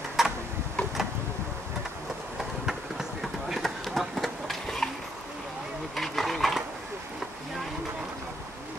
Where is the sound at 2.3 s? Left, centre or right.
Centre.